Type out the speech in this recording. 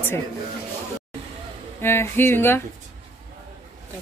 Hii nga.